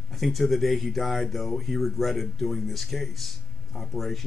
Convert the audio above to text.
I think to the day he died, though, he regretted doing this case, Operation.